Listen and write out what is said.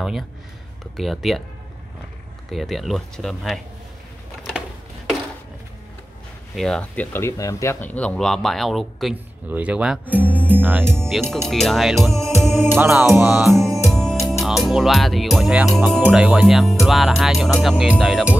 Nhé, cực kỳ là tiện, cực kỳ là tiện luôn, chất âm hay. Thì tiện clip này em test những dòng loa bãi Audio King gửi cho các bác. Đấy, tiếng cực kỳ là hay luôn. Bác nào mua loa thì gọi cho em, hoặc mua đẩy gọi cho em. Loa là 2.500.000, đẩy là 4.